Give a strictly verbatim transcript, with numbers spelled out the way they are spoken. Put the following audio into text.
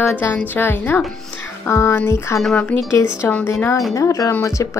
जान्छ हैन, अनि खानुमा पनि टेस्ट आउँदैन हैन। र म चाहिँ।